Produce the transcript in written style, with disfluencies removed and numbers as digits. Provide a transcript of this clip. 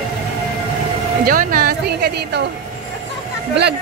Jonas, tingin ka dito. Vlog.